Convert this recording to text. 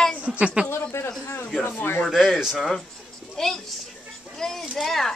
Just a little bit of home. You got a few more days, huh? It's what is that?